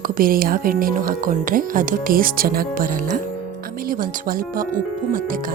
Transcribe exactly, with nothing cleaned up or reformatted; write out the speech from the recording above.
ಬೇರೆ ಯಾವ ಎಣ್ಣೆನೂ ಹಾಕ್ಕೊಂಡ್ರೆ ಅದು ಟೇಸ್ಟ್ ಚೆನ್ನಾಗಿ ಬರಲ್ಲ. ಆಮೇಲೆ ಒಂದು ಸ್ವಲ್ಪ ಉಪ್ಪು ಮತ್ತು.